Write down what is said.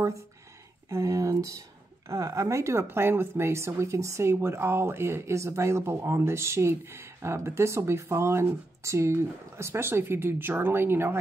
And I may do a plan with me so we can see what all is available on this sheet. But this will be fun to, especially if you do journaling. You know how